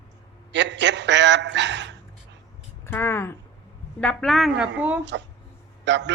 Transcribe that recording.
778 ค่ะ ดับล่างค่ะปู่ ดับ